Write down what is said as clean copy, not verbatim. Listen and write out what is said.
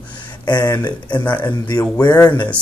And the awareness.